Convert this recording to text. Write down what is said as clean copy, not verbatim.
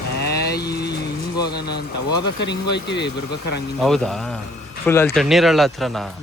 ಹಿಂಗ್ ಹೋಗೋಣ ಅಂತ. ಹೋಗ್ಬೇಕಾರೆ ಹಿಂಗ್ ಹೋಯ್ತೀವಿ, ಬರ್ಬೇಕಾರೆ ಹಂಗ. ಹೌದಾ? ಫುಲ್ ಅಲ್ಲಿ ತಣ್ಣೀರಳ್ಳ ಹತ್ರನಾ?